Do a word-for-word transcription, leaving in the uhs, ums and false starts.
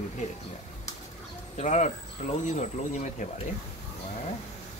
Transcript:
ထည့်တယ်ခင်ဗျ။ကျွန်တော်ကတော့တစ်လုံးချင်းဆိုတစ်လုံးချင်းပဲထည့်ပါတယ်တစ်။